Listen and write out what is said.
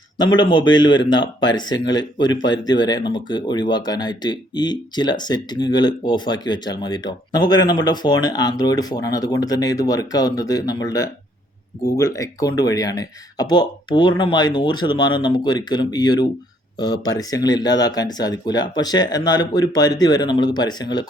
നമ്മുടെ മൊബൈലിൽ വരുന്ന പരസ്യങ്ങൾ ഒരു പരിധി വരെ നമുക്ക് ഒഴിവാക്കാനായിട്ട് ഈ ചില സെറ്റിങ്ങുകൾ ഓഫാക്കി വെച്ചാൽ മതി കേട്ടോ. നമുക്കറിയാം, നമ്മുടെ ഫോൺ ആൻഡ്രോയിഡ് ഫോണാണ്. അതുകൊണ്ട് തന്നെ ഇത് വർക്കാവുന്നത് നമ്മളുടെ ഗൂഗിൾ അക്കൗണ്ട് വഴിയാണ്. അപ്പോൾ പൂർണ്ണമായി 100% നമുക്കൊരിക്കലും ഈ ഒരു പരസ്യങ്ങൾ ഇല്ലാതാക്കാൻ സാധിക്കില്ല. പക്ഷേ എന്നാലും ഒരു പരിധി വരെ നമ്മൾക്ക് പരസ്യങ്ങൾ